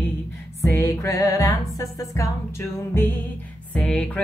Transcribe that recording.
Sacred ancestors come to me. Sacred.